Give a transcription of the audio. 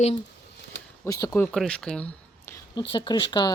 Ось такою кришкою. Ну, це кришка.